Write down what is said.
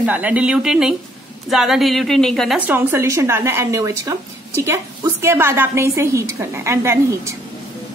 डालना है, डिल्यूटेड नहीं, ज्यादा डिल्यूटेड नहीं करना, स्ट्रॉन्ग सोल्यूशन डालना है NaOH का, ठीक है। उसके बाद आपने इसे हीट करना है and then heat.